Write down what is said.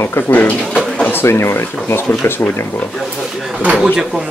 Как вы оцениваете, насколько сегодня было? Ну, в будь-якому.